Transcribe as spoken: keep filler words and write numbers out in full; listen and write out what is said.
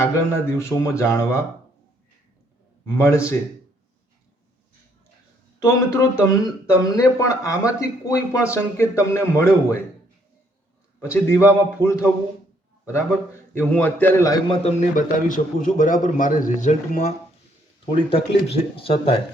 આગળના દિવસોમાં જાણવા મળશે. તો મિત્રો, તમ તમને પણ આમાંથી કોઈ પણ સંકેત તમને મળ્યો હોય, પછી દીવામાં ફૂલ થવું, બરાબર, એ હું અત્યારે લાઈવમાં તમને બતાવી શકું છું, બરાબર. મારે રિઝલ્ટમાં થોડી તકલીફ છે છતાંય.